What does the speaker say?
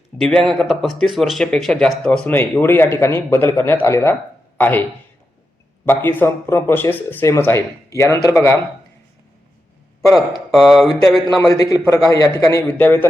दिव्यांगाकरता 35 वर्षापेक्षा जास्त असू नये, एवढे या ठिकाणी बदल करण्यात आलेला आहे. बाकी संपूर्ण प्रोसेस सेमच आहे. यानंतर बघा, परत विद्यावेतनामध्ये देखील फरक आहे. या ठिकाणी विद्यावेतन.